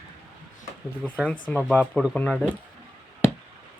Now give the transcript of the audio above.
ఇదిగో ఫ్రెండ్స్, మా బాబు పడుకున్నాడు.